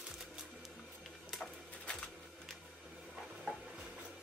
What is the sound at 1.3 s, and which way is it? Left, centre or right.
Printer, centre.